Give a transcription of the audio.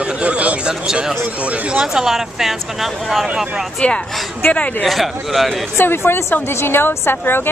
很多的歌迷，但是不想要很多的。 He wants a lot of fans, but not a lot of paparazzi. Yeah, good idea. Yeah, good idea. So before this film, did you know of Seth Rogen?